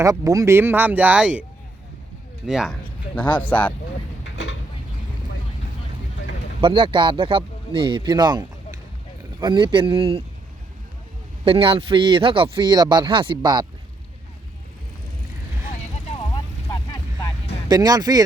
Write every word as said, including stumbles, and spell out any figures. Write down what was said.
ครับบุ๋มบิ๋มห้ามย้าย เนี่ยนะฮะศาสตร์ บรรยากาศนะครับ นี่พี่น้อง วันนี้เป็น เป็นงานฟรีเท่ากับฟรีละบัตรห้าสิบบาท เป็นงานฟรี